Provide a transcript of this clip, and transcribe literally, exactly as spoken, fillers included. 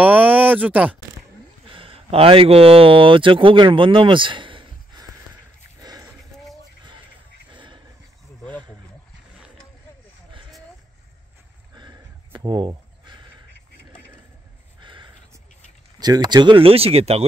아, 좋다. 아이고, 저 고개를 못 넘었어. 이걸 넣어야 복이네. 보. 저, 저걸 넣으시겠다고?